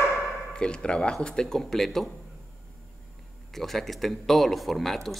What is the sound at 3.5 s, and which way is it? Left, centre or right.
Speech, centre.